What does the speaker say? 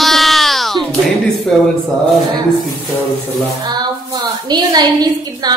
90s ஃபேவரட்ஸா? 90s kids favourites எல்லாம். ஆமா, நீயும் 90s kid.